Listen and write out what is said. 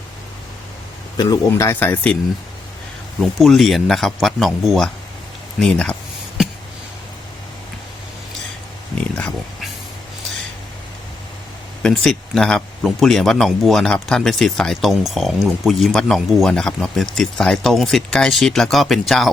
เป็นลูกอมได้สายสิญจน์ หลวงปู่เหรียญนะครับ วัดหนองบัว นี่นะครับ นี่นะครับผม เป็นศิษย์นะครับ หลวงปู่เหรียญวัดหนองบัวนะครับ ท่านเป็นศิษย์สายตรงของหลวงปู่ยิ้มวัดหนองบัวนะครับเนาะเป็นศิษย์สายตรงศิษย์ใกล้ชิดแล้วก็เป็นเจ้า